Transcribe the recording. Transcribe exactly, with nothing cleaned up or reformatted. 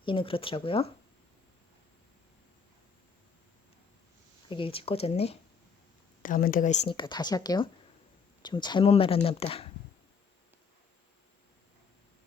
얘는 그렇더라고요. 이게 일찍 꺼졌네. 남은 데가 있으니까 다시 할게요. 좀 잘못 말았나 보다.